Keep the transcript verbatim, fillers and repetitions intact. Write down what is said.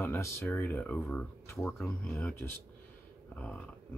Not necessary to over torque them, you know, just uh,